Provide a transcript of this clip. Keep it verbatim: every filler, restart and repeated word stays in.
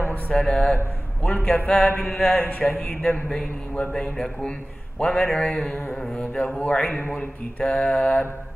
مرسلا. قل كفى بالله شهيدا بيني وبينكم ومن عنده علم الكتاب.